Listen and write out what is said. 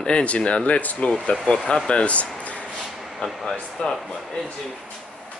Engine, and let's look at what happens. And I start my engine.